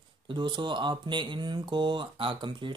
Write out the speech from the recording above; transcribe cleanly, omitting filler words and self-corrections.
तो दोस्तों आपने इनको कंप्लीट।